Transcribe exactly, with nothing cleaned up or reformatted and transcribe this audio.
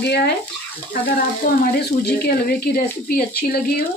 गया है। अगर आपको हमारे सूजी के हलवे की रेसिपी अच्छी लगी हो।